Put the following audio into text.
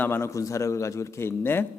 많은 군사력을 가지고 이렇게 있네.